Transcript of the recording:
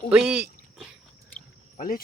Ui.